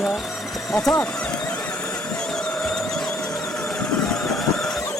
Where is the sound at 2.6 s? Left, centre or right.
Centre.